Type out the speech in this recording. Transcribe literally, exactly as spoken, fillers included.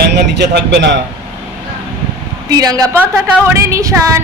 তিরঙ্গা নিচে থাকবে না। তিরঙ্গা পতাকা ওড়ে নিশান।